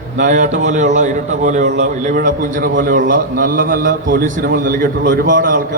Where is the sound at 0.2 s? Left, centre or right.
Right.